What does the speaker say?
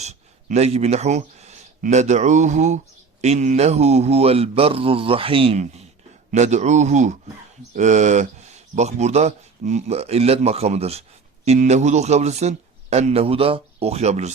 Ne gibi nahu? Ned'uhu innehu huvel berrur rahim. Ned'uhu. Bak burada illet makamıdır. İnnehu da okuyabilirsin. Ennehu da okuyabilirsin.